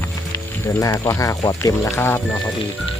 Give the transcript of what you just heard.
เดือนหน้าก็5 ขวบเต็มแล้วครับเนาะพอดี